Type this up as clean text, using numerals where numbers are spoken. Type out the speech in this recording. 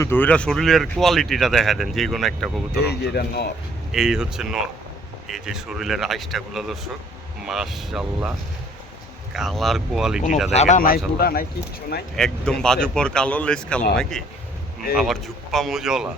দইরা শরীরের কোয়ালিটিটা দেখা দেন যে কোনো একটা কবুতর। এই যে এটা নর। এই হচ্ছে নর। এই যে শরীরের আইসটা গুলো দর্শক, মাশাআল্লাহ, কালার কোয়ালিটিটা দেখেন, নাই, ফুটা নাই, কিচ্ছু নাই, একদম বাজুপর কালো, লেজ কালো নাকি, আবার ঝুপ্পা মুজলা।